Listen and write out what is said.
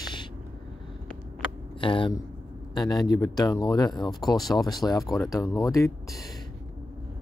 And then you would download it. Of course, obviously I've got it downloaded.